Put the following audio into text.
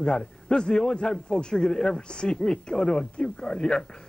Got it. This is the only time, folks, you're going to ever see me go to a cue card here.